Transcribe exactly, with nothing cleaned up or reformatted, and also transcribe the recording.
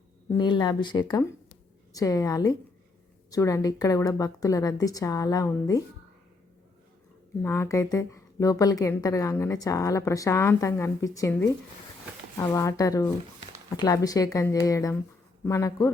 నీళ్ళ అభిషేకం చేయాలి. చూడండి, ఇక్కడ కూడా భక్తుల రద్దీ చాలా ఉంది. నాకైతే లోపలికి ఎంటర్ కాగానే చాలా ప్రశాంతంగా అనిపించింది. ఆ వాటరు అట్లా అభిషేకం చేయడం మనకు.